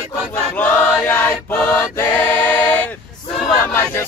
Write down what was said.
Com glória e poder, Sua Majestade.